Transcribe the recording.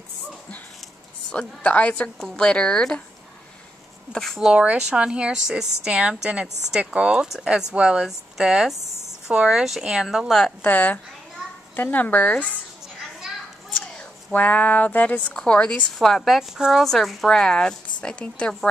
The eyes are glittered. The flourish on here is stamped and it's stickled, as well as this flourish and the numbers. Wow, that is cool. Are these flatback pearls or brads? I think they're